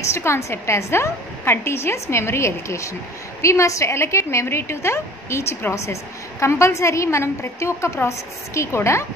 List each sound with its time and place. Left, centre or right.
0.1 s a woman's voice: left